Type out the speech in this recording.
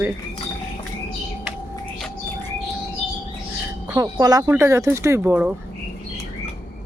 কলা ফুলটা যথেষ্টই বড়।